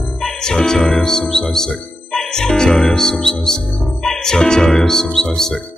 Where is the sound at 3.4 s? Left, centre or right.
Centre.